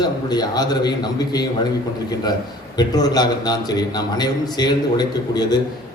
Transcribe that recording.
அவங்களுடைய ஆதரவையும் நம்பிக்கையும் வழங்கி கொண்டிருக்கின்ற பெற்றோர்களாக இருந்தாலும் சரி, நாம் அனைவரும் சேர்ந்து உழைக்கக்கூடியது.